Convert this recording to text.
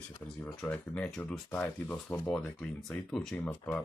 Se preziva čovjek, neće odustajati do slobode klinca i tu će ima pa.